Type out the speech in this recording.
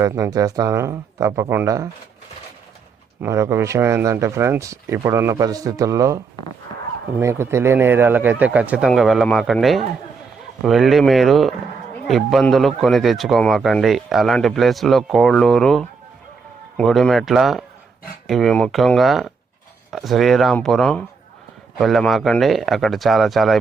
ప్రయత్నం చేస్తాను తప్పకుండా. మరొక విషయం ఏంటంటే ఫ్రెండ్స్, ఇప్పుడున్న పరిస్థితుల్లో మీకు తెలియని ఏరియాలకైతే ఖచ్చితంగా వెళ్ళమాకండి. వెళ్ళి మీరు ఇబ్బందులు కొని తెచ్చుకోమాకండి. అలాంటి ప్లేస్లో కోళ్ళూరు, గుడిమెట్ల, ఇవి ముఖ్యంగా శ్రీరాంపురం వెళ్ళమాకండి. అక్కడ చాలా చాలా.